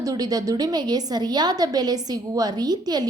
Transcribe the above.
ದುಡಿದ ದುಡಿಮೆಗೆ ಸರಿಯಾದ ಬೆಲೆ ಸಿಗುವ ರೀತಿಯಲ್ಲಿ.